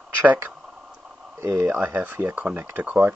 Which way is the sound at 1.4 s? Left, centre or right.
Right.